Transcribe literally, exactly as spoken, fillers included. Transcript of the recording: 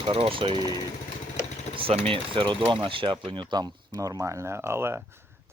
Хороша, і самі Феродона щепленню там нормальне, але.